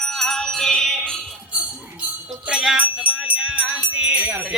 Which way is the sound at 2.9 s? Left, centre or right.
Centre.